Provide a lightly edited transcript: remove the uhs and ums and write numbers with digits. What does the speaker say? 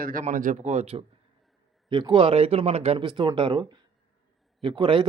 మనం చెప్పుకోవచ్చు. ఎక్కువ రైతులు మనకు కనిపిస్తూ ఉంటారు. ఎక్కువ రైతులు.